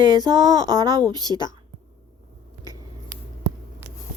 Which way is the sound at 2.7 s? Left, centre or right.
Centre.